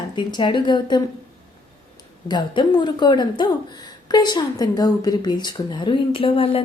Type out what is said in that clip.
శాంతించాడు గౌతమ్. గౌతమ్ ఊరుకోవడంతో ప్రశాంతంగా ఊపిరి పీల్చుకున్నారు ఇంట్లో వాళ్ళ.